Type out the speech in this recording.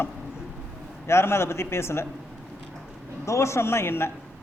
யாருமே அதை பற்றி பேசலை. தோஷம்னா என்ன?